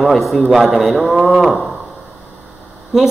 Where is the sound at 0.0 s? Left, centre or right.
Centre.